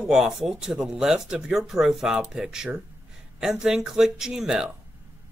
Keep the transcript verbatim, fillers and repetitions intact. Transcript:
Waffle to the left of your profile picture and then click Gmail.